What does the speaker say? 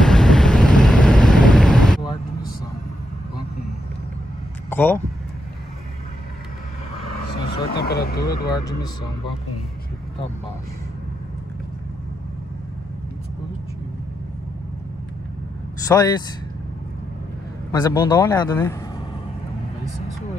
O ar de admissão, banco 1. Qual? Sensor de temperatura do ar de admissão, banco 1. Tá baixo. Um dispositivo. Só esse. Mas é bom dar uma olhada, né? É um sensor.